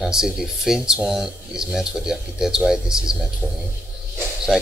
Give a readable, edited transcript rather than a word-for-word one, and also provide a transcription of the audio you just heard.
You can see the faint one is meant for the architect, while this is meant for me. So I